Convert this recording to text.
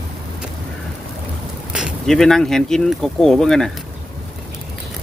จะไปนั่งแหนกินโกโก้เบิ่งกันน่ะ